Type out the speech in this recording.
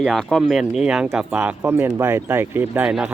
อยากคอมเมนต์อีหยังก็ฝากคอมเมนต์ไว้ใต้คลิปได้นะ